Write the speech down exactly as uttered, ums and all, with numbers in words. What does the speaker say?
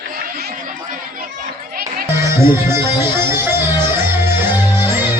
Hello.